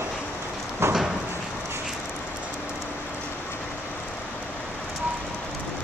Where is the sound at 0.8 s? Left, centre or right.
Right.